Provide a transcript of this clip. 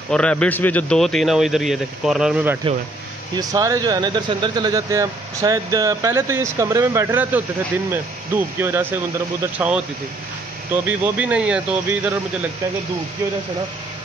और रैबिट्स भी जो 2-3 है वो इधर ये देखें कॉर्नर में बैठे हुए हैं। ये सारे जो है ना इधर से अंदर चले जाते हैं। शायद पहले तो ये इस कमरे में बैठे रहते होते थे दिन में, धूप की वजह से उधर उधर छाँव होती थी, तो अभी वो भी नहीं है। तो अभी इधर मुझे लगता है कि धूप की वजह से ना।